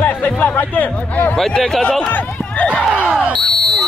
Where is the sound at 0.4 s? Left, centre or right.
Left.